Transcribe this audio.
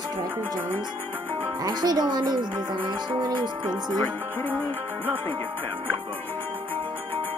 Striker Jones. I actually don't want to use design. I actually want to use Quincy. Are you kidding me? Nothing gets past my bow.